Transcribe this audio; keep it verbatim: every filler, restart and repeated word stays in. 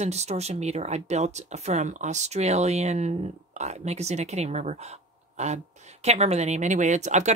Distortion meter I built from Australian uh, magazine. I can't even remember. Uh, can't remember the name. Anyway, it's I've got